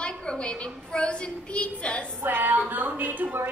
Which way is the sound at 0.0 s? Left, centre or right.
Left.